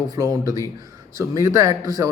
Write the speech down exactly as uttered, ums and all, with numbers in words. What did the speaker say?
Flow ఉంటుంది. So మిగతా actors ఎవరు?